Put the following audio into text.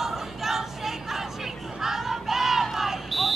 Don't shake my tree. I'm a bad mighty.